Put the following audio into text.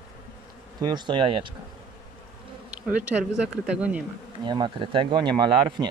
Tu już są jajeczka. Ale czerwu zakrytego nie ma. Nie ma krytego, nie ma larw, nie.